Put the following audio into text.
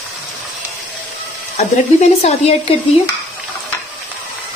अदरक भी मैंने साथ ही ऐड कर दी है।